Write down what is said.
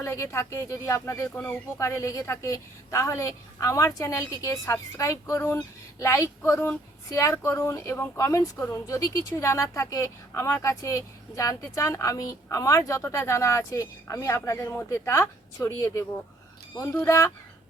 লেগে থাকে, যদি আপনাদের কোনো উপকারে লেগে থাকে, তাহলে আমার চ্যানেলটিকে সাবস্ক্রাইব করুন, লাইক করুন, শেয়ার করুন এবং কমেন্টস করুন। যদি কিছু জানার থাকে, আমার কাছে জানতে চান, আমি আমার যতটা জানা আছে আমি আপনাদের মধ্যে তা ছড়িয়ে দেব। বন্ধুরা।